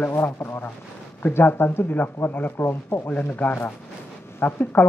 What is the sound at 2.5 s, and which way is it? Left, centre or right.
Speech, left.